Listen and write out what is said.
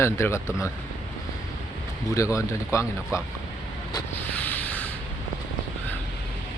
안 들어갔더만 물에가 완전히 꽝이네, 꽝.